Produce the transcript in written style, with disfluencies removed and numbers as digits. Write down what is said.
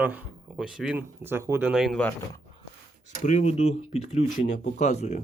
Ось він заходить на інвертор. З приводу підключення показую.